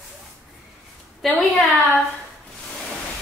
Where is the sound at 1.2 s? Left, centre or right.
Centre.